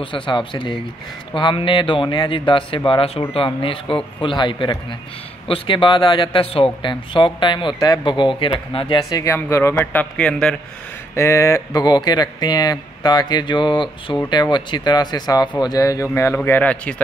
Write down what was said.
उस हिसाब से लेगी। तो हमने धोने हैं जी 10 से 12 सूट, तो हमने इसको फुल हाई पे रखना है। उसके बाद आ जाता है सोक टाइम। सोक टाइम होता है भिगो के रखना, जैसे कि हम घरों में टब के अंदर भिगो के रखते हैं ताकि जो सूट है वो अच्छी तरह से साफ़ हो जाए, जो मैल वगैरह अच्छी तरह।